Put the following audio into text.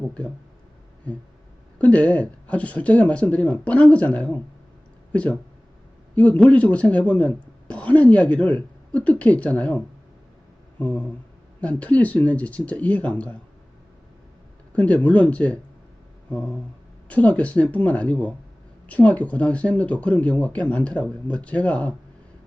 볼게요. 예. 근데 아주 솔직하게 말씀드리면 뻔한 거잖아요. 그죠? 이거 논리적으로 생각해 보면 뻔한 이야기를 어떻게 있잖아요. 난 틀릴 수 있는지 진짜 이해가 안 가요. 근데 물론 이제 초등학교 선생님뿐만 아니고 중학교, 고등학교 선생님들도 그런 경우가 꽤 많더라고요. 뭐 제가